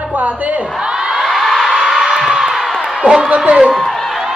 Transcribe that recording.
กว่าสิ ปกติ